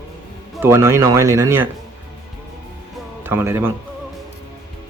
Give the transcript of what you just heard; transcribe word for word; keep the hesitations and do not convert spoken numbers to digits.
ตัวน้อยๆเลยนะเนี่ย ทำอะไรได้บ้าง